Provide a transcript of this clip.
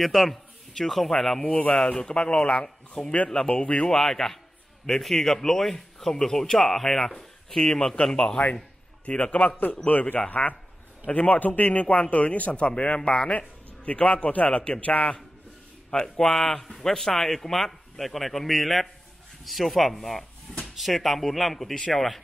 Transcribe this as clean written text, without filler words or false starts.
Yên tâm, chứ không phải là mua về rồi các bác lo lắng không biết là bấu víu vào ai cả. Đến khi gặp lỗi không được hỗ trợ hay là khi mà cần bảo hành thì là các bác tự bơi với cả hãng. Thì mọi thông tin liên quan tới những sản phẩm bên em bán ấy thì các bác có thể là kiểm tra qua website Ecomart. Đây, con này con Mi LED siêu phẩm C845 của TCL này.